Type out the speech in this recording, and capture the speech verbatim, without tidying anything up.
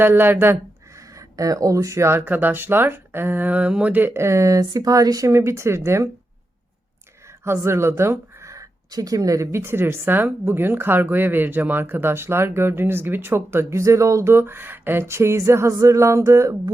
Modellerden e, oluşuyor arkadaşlar. E, model, e, siparişimi bitirdim. Hazırladım. Çekimleri bitirirsem bugün kargoya vereceğim arkadaşlar. Gördüğünüz gibi çok da güzel oldu. E, çeyize hazırlandı.